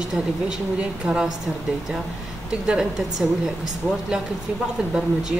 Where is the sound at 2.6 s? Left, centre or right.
Centre.